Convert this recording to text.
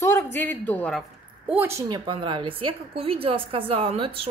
49 долларов. Очень мне понравились. Я как увидела, сказала, ну это же